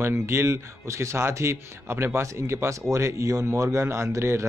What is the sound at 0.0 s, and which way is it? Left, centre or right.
Speech, right.